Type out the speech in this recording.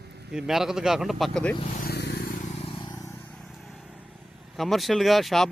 ఇది మెరకది కాకుండా పక్కది. కమర్షియల్గా షాప్.